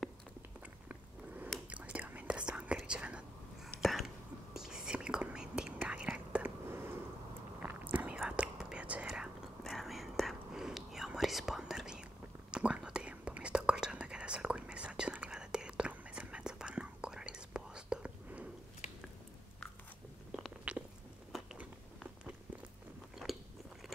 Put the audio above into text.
Ultimamente sto anche ricevendo tantissimi commenti in direct. Mi fa troppo piacere, veramente. Io amo rispondervi quando ho tempo. Mi sto accorgendo che adesso alcuni messaggi sono arrivati addirittura un mese e mezzo fa, non ho ancora risposto.